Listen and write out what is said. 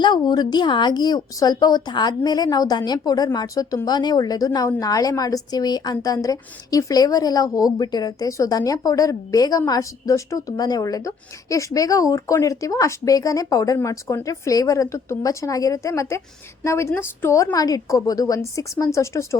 ಎಲ್ಲ ಹುರಿದು ಆಗಿ ಸ್ವಲ್ಪ ಹೊತ್ತು ಆದಮೇಲೆ ನಾವು ಧನಿಯಾ ಪೌಡರ್ ಮಾಡಿಸೋದು ತುಂಬಾ ಒಳ್ಳೆಯದು. ನಾವು ನಾಳೆ ಮಾಡಿಸ್ತೀವಿ ಅಂತಂದರೆ ಈ ಫ್ಲೇವರ್ ಎಲ್ಲ ಹೋಗ್ಬಿಟ್ಟಿರುತ್ತೆ. ಸೊ ಧನಿಯಾ ಪೌಡರ್ ಬೇಗ ಮಾಡಿಸಿದಷ್ಟು ತುಂಬಾ ಒಳ್ಳೆಯದು. ಎಷ್ಟು ಬೇಗ ಹುರ್ಕೊಂಡಿರ್ತೀವೋ ಅಷ್ಟು ಬೇಗನೆ ಪೌಡರ್ ಮಾಡಿಸ್ಕೊಂಡ್ರೆ ಫ್ಲೇವರ್ ಅಂತೂ ತುಂಬ ಚೆನ್ನಾಗಿರುತ್ತೆ. ಮತ್ತು ನಾವು ಇದನ್ನು ಸ್ಟೋರ್ ಮಾಡಿ ಇಟ್ಕೋಬೋದು, ಒಂದು 6 ಮಂತ್ಸ್ ಅಷ್ಟು ಸ್ಟೋರ್.